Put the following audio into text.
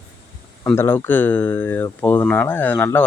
அந்தளவுக்கு போகிறதுனால நல்ல.